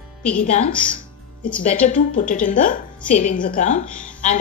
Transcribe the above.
Piggy banks. It's better to put it in the savings account. And